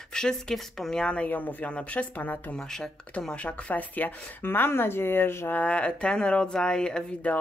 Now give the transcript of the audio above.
Wszystkie wspomniane i omówione przez pana Tomasza kwestie. Mam nadzieję, że ten rodzaj wideo